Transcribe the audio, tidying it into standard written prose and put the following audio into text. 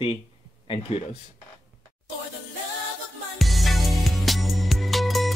And kudos. For the love of money.